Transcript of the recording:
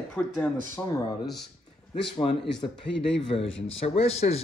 Put down the Songwriters. This one is the PD version. So where it says